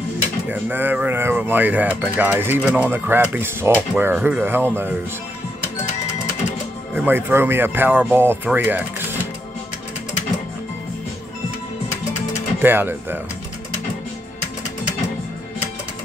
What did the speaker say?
You never know what might happen, guys. Even on the crappy software, who the hell knows? They might throw me a Powerball 3X. Doubt it, though.